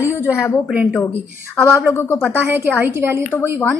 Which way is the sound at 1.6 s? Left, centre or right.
Left.